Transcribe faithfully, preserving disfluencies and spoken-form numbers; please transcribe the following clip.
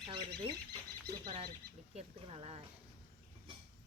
வருது. சூப்பராக இருக்குது, குடிக்கிறதுக்கு நல்லா இருக்கு.